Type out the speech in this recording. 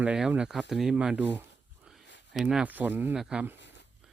แล้วนะครับตอนนี้มาดู ให้หน้าฝนนะครับ